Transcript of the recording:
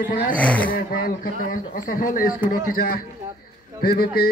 प्रयास तर बल खन्न असफल। यसको नतिजा बेबोके।